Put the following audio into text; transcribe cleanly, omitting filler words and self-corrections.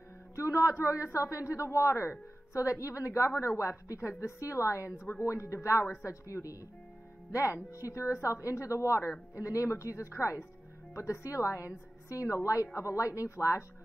Do not throw yourself into the water, so that even the governor wept because the sea lions were going to devour such beauty. Then she threw herself into the water in the name of Jesus Christ, but the sea lions, seeing the light of a lightning flash,